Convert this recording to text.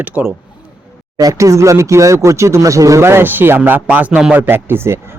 করো। প্র্যাকটিসগুলো আমি কীভাবে করছি তোমরা সেভাবে। এবার আসছি আমরা 5 নম্বর প্র্যাকটিসে।